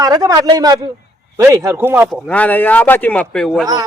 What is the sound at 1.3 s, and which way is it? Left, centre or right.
Speech, right.